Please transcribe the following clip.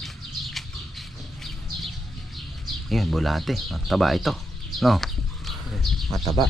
Ayan, bulate. Mataba ito. No? Mataba.